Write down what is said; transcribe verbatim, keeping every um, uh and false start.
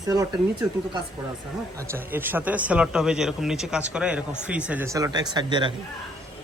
সেলোয়ারটার নিচেও কিন্তু কাজ করা আছে, হ্যাঁ। আচ্ছা, এর সাথে সেলরটা হবে যে এরকম নিচে কাজ করা, এরকম ফ্রি সাইজের। সেলরটা এক সাইড দিয়ে রাখি।